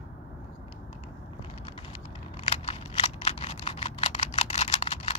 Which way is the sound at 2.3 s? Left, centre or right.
Left.